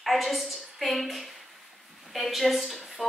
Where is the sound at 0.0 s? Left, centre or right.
Centre.